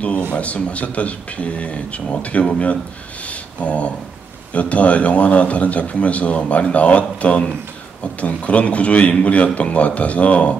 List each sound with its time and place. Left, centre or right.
0.3 s a man's voice: left
3.3 s a sound: left
4.6 s a man's voice: left